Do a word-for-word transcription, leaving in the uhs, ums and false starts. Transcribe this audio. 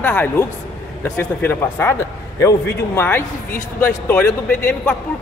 Da Hilux, da sexta-feira passada, é o vídeo mais visto da história do B D M quatro por.